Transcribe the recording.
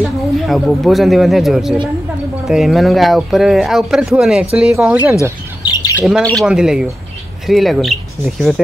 ଆଉ ବୋବଉଛନ୍ତି ମଧ୍ୟ ଜୋର ଜୋର। ତ ଏମାନଙ୍କୁ ଆ ଉପରେ ଥୁଅନି। ଆକ୍ଚୁଆଲି ଇଏ କ'ଣ ହେଉଛି ଜାଣିଛ? ଏମାନଙ୍କୁ ବନ୍ଦି ଲାଗିବ, ଫ୍ରି ଲାଗୁନି। ଦେଖିପାରୁଥିବେ।